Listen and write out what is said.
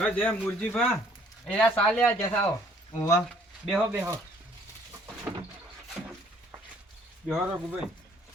જય મુરજીભા. એરા સાલ્યા જસાઓ. ઉવા. બેહો બેહો. બેહો રઘુભાઈ.